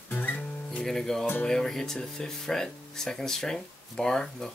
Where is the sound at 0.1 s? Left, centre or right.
Left.